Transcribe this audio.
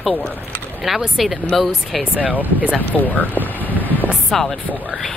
4. And I would say that Moe's queso is a 4, a solid 4.